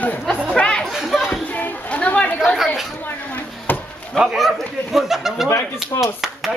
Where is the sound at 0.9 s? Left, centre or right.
Centre.